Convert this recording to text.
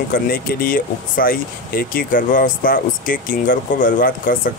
करने के लिए उकसाई है कि गर्भावस्था उसके करियर को बर्बाद कर सकती।